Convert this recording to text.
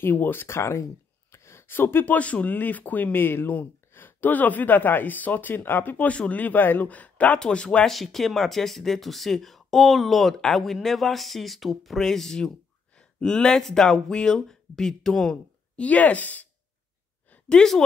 He was carrying. So people should leave Queen May alone. Those of you that are insulting her, people should leave her alone. That was why she came out yesterday to say, "Oh Lord, I will never cease to praise you. Let thy will be done." Yes. This was